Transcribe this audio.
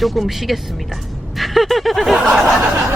조금 쉬겠습니다.